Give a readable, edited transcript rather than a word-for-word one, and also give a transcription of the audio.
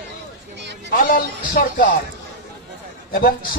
আলাল সরকার এবং।